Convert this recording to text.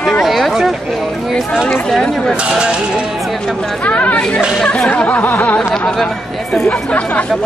38, muy estable este año. Bueno, ahora sigue el campeonato iberoamericano en Venezuela, donde pues bueno, ya estamos buscando marca.